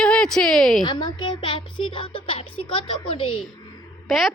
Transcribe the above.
হয়েছে? আমাকে পেপসি দাও তো, পেপসি কত করে?